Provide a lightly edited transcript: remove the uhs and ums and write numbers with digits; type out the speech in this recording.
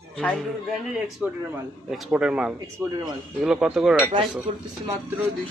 শাইনপুকুর ব্র্যান্ডের এক্সপোর্টের মাল। এক্সপোর্টের মাল। এক্সপোর্টের মাল। এগুলো কত করে রাখতেছো? প্রাইস পড়তেছে মাত্র।